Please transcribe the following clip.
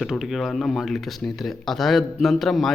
ಚಟುವಟಿಕೆಗಳನ್ನು ಮಾಡಲಿಕ್ಕೆ ಸ್ನೇಹಿತರೆ. ಅದಾದ ನಂತರ.